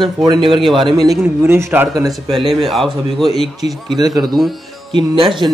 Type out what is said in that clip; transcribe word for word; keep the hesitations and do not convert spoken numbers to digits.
Ford Endeavour के बारे में। लेकिन वीडियो स्टार्ट करने से पहले मैं आप सभी को एक चीज़ क्लियर कर दूं कि नेक्स्ट।